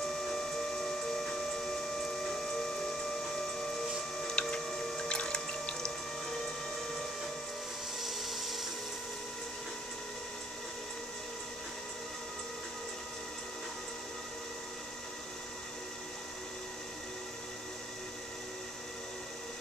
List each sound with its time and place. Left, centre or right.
0.3 s a sound: centre
4.4 s tick-tock: centre
5.0 s music: centre
8.0 s dental drill: centre